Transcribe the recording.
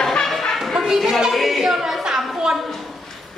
เมื่อกี้ไม่เต้นทีเดียวเลยสามคน